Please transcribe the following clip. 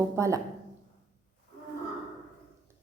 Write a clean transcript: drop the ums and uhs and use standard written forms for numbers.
Gopala.